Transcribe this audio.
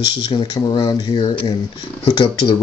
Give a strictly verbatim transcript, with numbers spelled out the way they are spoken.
This is gonna come around here and hook up to the